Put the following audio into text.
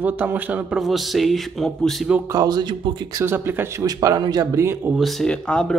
Vou estar mostrando para vocês uma possível causa de por que seus aplicativos pararam de abrir, ou você abre o